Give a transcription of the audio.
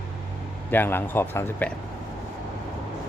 ยางหลังขอบ 38